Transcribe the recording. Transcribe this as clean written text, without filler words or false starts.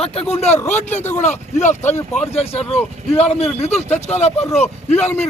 చక్కగుండే రోడ్లంతా కూడా ఇవాళ తవ్వి పాడు చేశారు. ఇవాళ మీరు నిధులు తెచ్చుకోలేపారు. ఇవాళ మీరు.